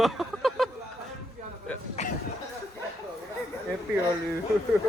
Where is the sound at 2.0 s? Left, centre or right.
Left.